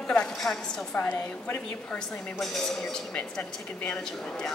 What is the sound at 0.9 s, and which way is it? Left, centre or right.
A woman's voice, left.